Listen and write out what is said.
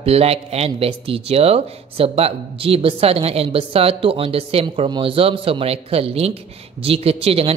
Black and vestigial sebab G besar dengan N besar tu on the same chromosome, so mereka link. G kecil dengan